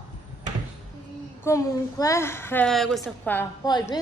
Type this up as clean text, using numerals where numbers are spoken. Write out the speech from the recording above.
Comunque, questa qua. Poi per